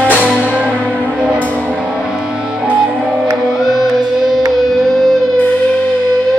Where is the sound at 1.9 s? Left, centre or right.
Centre.